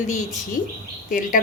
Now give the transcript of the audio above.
দিয়েছি, তেলটা।